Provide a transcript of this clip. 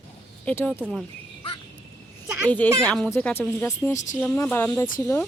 এটাও তোমার। এই যে আম্মু যে কাঁচামরিচ গাছ নিয়ে এসেছিলাম না, বারান্দায় ছিল।